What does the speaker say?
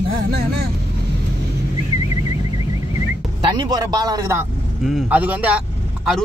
தண்ணி போற பாலம் இருக்குதான். அதுக்கு வந்து 60.